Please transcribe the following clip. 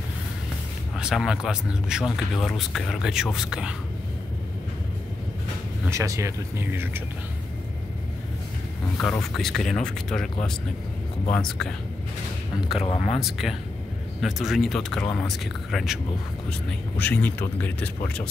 А самая классная сгущенка белорусская, рогачевская. Но сейчас я ее тут не вижу что-то. Вон коровка из Кореновки тоже классная, кубанская. Вон карламанская. Но это уже не тот карламанский, как раньше был вкусный. Уже не тот, говорит, испортился.